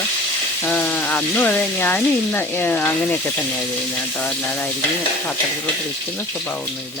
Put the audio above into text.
അന്നും അതെ, ഞാനും ഇന്ന് അങ്ങനെയൊക്കെ തന്നെയാണ് ചെയ്യുന്നത് കേട്ടോ. അല്ലാതെ അരിഞ്ഞ് പാത്രത്തിലോട്ട് വെക്കുന്ന സ്വഭാവമൊന്നുമില്ല.